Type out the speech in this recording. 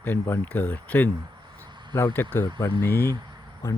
เป็นวันเกิดซึ่ง เราจะเกิดวันนี้วัน